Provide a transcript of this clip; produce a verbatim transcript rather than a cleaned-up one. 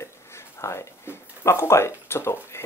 はい。まあ、今回ちょっと。